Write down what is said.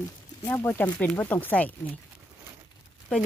แนวบ่จำเป็นบ่ต้องใส่นี่